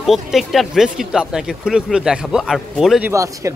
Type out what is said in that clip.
প্রত্যেকটা ড্রেস কিন্তু আপনাকে খুলে খুলে দেখাবো আর বলে দিব আজকের।